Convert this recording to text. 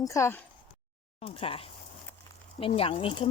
ค่ะ ค่ะ แม่นหยังนี่คือ